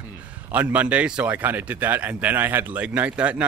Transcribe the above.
on Monday, so I kind of did that, and then I had leg night that night.